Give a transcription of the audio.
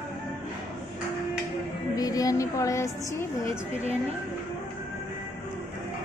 ବିରିୟାନୀ ପଳେଇ ଆସିଛି, ଭେଜ୍ ବିରିୟାନୀ।